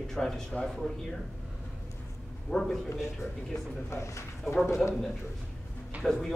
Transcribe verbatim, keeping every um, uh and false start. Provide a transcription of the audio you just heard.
Tried to strive for here. Work with your mentor and get some advice, and work with other mentors, because we.